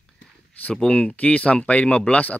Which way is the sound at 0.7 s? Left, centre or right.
Centre.